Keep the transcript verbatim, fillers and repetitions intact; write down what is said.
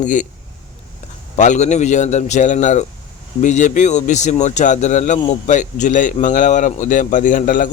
పాల్గొని విజయవంతం చేయాలన్నారు. బీజేపీ ఓబీసీ మోర్చా ఆధ్వర్యంలో ముప్పై జూలై మంగళవారం ఉదయం పది గంటలకు.